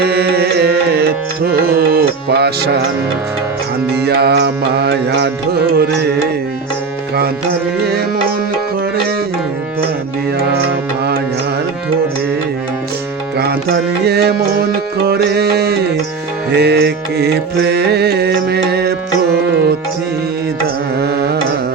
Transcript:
তো পাষাণ বাঁধিয়া মায়া ধরে কাঁদালিয়ে মন করে, বাঁধিয়া মায়ার ধরে কাঁদালিয়ে মন করে, হে কি প্রেমের প্রতিদান।